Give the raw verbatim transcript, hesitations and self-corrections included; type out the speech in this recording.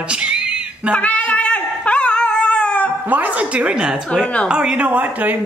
No. Why is it doing that? It's I don't know. Oh, you know what? Did I even